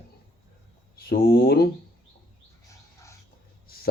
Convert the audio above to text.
0